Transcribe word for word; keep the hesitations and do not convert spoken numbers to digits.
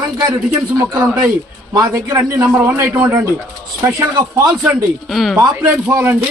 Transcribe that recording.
Kalamkari designs ముక్కలు ఉంటాయి మా దగ్గర. అన్ని number one item అండి. స్పెషల్ గా ఫాల్స్ అండి, పాప్లైన్ ఫాల్ అండి.